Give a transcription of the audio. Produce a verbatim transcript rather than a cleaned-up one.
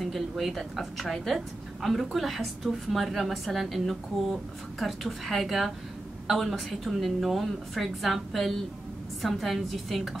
Single way that I've tried it. عمركم لاحظتوا في مرة مثلا انكم فكرتوا في حاجة أول ما صحيتوا من النوم؟ For example, sometimes you think.